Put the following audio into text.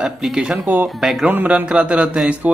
Application को background में run कराते रहते हैं। इसको।